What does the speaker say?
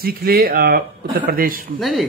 सीख ले उत्तर प्रदेश। नहीं।